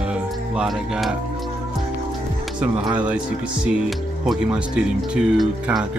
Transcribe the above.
Lot I got. Some of the highlights you can see: Pokemon Stadium 2, Conker.